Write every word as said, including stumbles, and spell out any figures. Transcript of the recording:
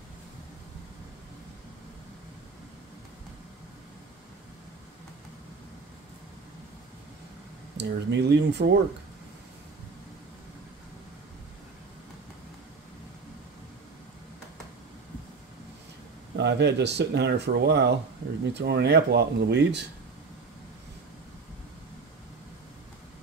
There's me leaving for work. Now, I've had this sitting on here for a while. There's me throwing an apple out in the weeds.